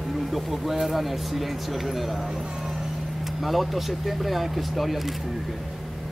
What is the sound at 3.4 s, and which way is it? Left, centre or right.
Speech, centre.